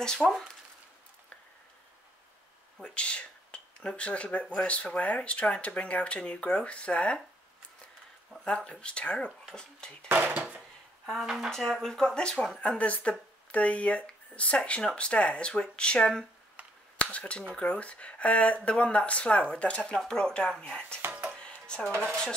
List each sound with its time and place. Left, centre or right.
0.2 s speech: centre
2.8 s speech: left
8.5 s speech: left
10.0 s speech: right
11.1 s speech: centre
11.8 s speech: centre
17.0 s speech: left
21.4 s music: centre